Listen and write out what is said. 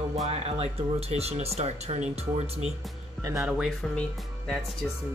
Why I like the rotation to start turning towards me and not away from me. That's just